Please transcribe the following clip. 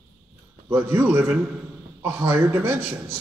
But you live in a higher dimension.